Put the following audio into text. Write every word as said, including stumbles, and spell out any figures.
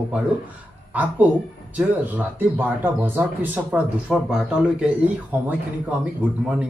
পাৰোঁ। আকৌ যে ৰাতি বাৰটা বজাৰ পিছৰ পৰা দুপৰ বাৰটালৈকে এই সময়খিনিকো আমি গুড মৰ্ণিং।